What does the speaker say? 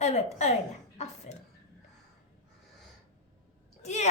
Evet öyle. Aferin. Diğer.